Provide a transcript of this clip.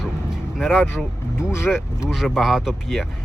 Не раджу, дуже-дуже багато п'є.